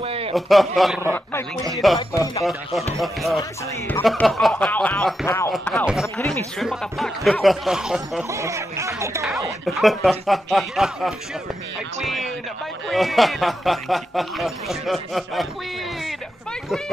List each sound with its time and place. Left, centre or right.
0.0 s a sound: centre
0.3 s speech: centre
2.0 s speech: centre
3.0 s speech: centre